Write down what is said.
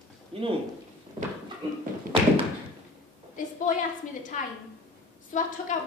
You know. This boy asked me the time, so I took out